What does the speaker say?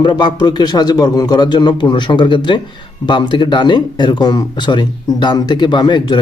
আমরা ভাগ প্রক্রিয়ার সাহায্যে বর্গমূল করার জন্য পূর্ণ সংখ্যার ক্ষেত্রে বাম থেকে ডানে এরকম, সরি, ডান থেকে বামে এক জোড়া।